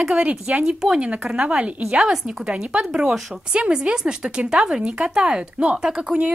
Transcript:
Говорит: я не пони на карнавале, и я вас никуда не подброшу. Всем известно, что кентавры не катают, но так как у нее